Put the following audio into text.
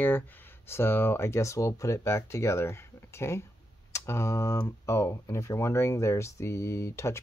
Here, so I guess we'll put it back together. Okay. Oh, and if you're wondering, there's the touch